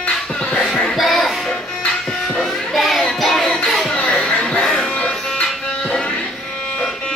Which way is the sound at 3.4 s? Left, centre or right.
Centre.